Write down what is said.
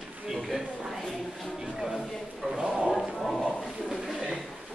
Okay. Oh, okay.